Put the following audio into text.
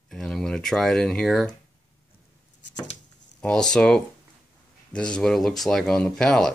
And I'm going to try it in here. Also, this is what it looks like on the palette.